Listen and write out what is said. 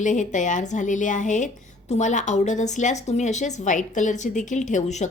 हे तयार झालेले आहेत. तुम्हाला आवडत असल्यास तुम्ही असेच व्हाईट कलरचे देखील ठेवू शकता.